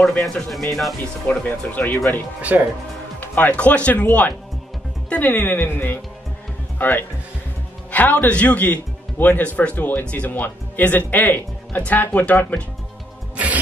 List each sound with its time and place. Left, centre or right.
0.2 s speech: centre
1.2 s speech: left
2.5 s speech: right
3.2 s speech: left